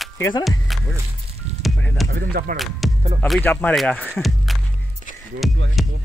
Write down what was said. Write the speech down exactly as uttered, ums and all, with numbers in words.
ঠিক আছে না? अभी तुम জাপ মারো, চলো। अभी জাপ মারেগা।